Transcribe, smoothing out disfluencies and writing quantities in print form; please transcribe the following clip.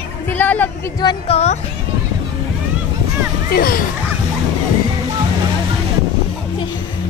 Si Lolo, videoan ko. Si.